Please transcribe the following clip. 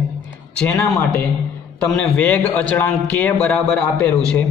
જેના માટે તમને વેગ અચળાંક કે બરાબર આપેલું છે.